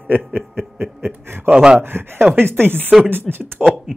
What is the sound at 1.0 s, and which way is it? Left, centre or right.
Snicker, right.